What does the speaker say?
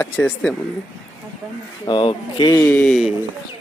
చేస్తే ఏముంది. ఓకే.